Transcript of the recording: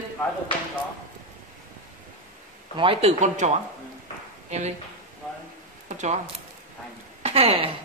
Nói từ con chó. Nói từ con chó. Em đi. Con chó.